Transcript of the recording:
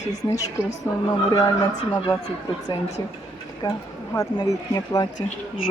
Знижку в основному реальна ціна 20%. Таке гарне літнє плаття.